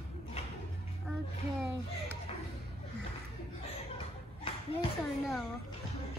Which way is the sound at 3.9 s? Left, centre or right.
Centre.